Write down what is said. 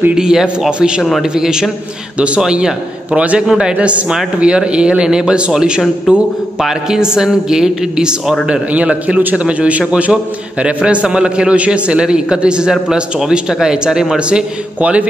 PDF official notification. દોસ્તો, અહીંયા પ્રોજેક્ટનું title "Smart Wear AI enable solution to Parkinson gait disorder" અહીંયા લખેલું છે, તમે જોઈ શકો છો. રેફરન્સ નંબર લખેલો છે. Salary 31,000 plus 24% HRA મળશે. ક્વોલિફિકેશન.